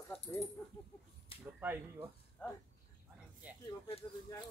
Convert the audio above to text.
รถไฟพี่วะ ขี่มาเป็นจะยัง